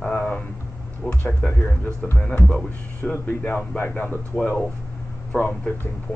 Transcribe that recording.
We'll check that here in just a minute, but we should be back down to 12 from 15.